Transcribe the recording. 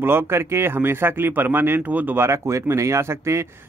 Block करके हमेशा के लिए परमानेंट वो दोबारा कुवैत में नहीं आ सकते हैं।